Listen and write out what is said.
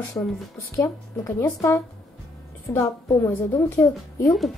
Прошлом выпуске, наконец-то, сюда по моей задумке и